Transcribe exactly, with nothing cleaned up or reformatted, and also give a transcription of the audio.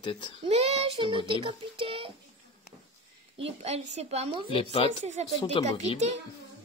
Tête. Mais je le décapiter. C'est pas amovible. ça, Les pattes ça s'appelle sont décapité. Amovibles.